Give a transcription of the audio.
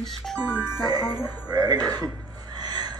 It's true. That all Very good.